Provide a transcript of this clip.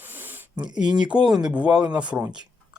І ніколи не бували на фронті.